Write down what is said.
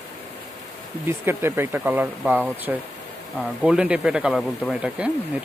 Biscuit টাইপের একটা colour বা হচ্ছে গোল্ডেন টাইপের একটা কালার বলতে পারেন এটাকে। এটা।